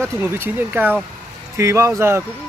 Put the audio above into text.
Các thùng ở vị trí trên cao thì bao giờ cũng.